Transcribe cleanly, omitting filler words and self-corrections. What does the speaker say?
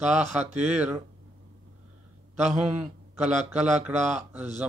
تا خاطر ته هم کله کله کړه.